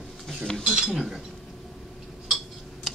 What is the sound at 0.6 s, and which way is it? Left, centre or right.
Cutlery, centre.